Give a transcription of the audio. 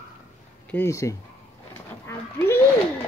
¿Qué dice? Abrí.